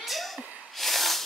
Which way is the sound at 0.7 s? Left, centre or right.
Centre.